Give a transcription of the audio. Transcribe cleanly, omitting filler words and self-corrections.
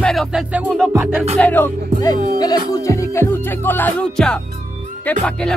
Pero el segundo pa' terceros. Que le escuchen y que luchen con la lucha. Que pa' que le